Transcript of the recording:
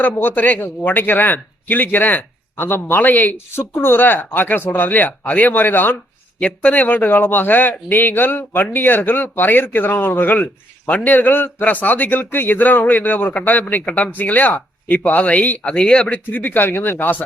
முகத்திரையை உடைக்கிறேன், கிழிக்கிறேன், அந்த மலையை சுக்குநூற ஆக்கிற சொல்றாரு இல்லையா? அதே மாதிரிதான் எத்தனை வருட காலமாக நீங்கள் வன்னியர்கள் பறையருக்கு எதிரானவர்கள், வன்னியர்கள் பிற சாதிகளுக்கு எதிரானவர்கள் என்ற ஒரு கட்டமைப்பு நீங்க கட்டமைச்சீங்க இல்லையா? இப்ப அதையே அப்படி திருப்பி காமிங்கன்னு எனக்கு ஆசை.